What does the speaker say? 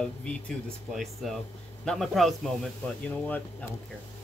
V2 display, so not my proudest moment, but you know what? I don't care.